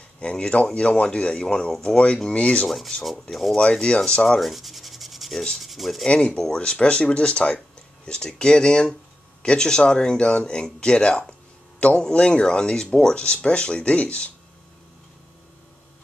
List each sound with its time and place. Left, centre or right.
0.2 s speech: left
2.6 s rub: centre
3.6 s speech: centre
4.4 s rub: centre
6.0 s speech: centre